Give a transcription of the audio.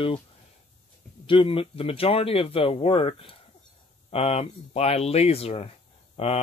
Do the majority of the work by laser.